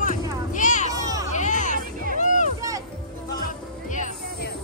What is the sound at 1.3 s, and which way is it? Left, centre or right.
Hubbub, left.